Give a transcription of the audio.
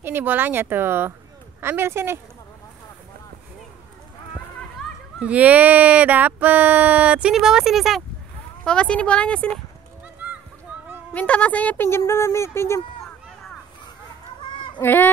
Ini bolanya tuh. Ambil sini. Ye, dapet. Sini bawa sini, sayang. Bawa sini bolanya sini. Minta masanya pinjam dulu, pinjam.